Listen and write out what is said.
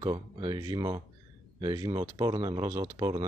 Zimoodporne, mrozoodporne.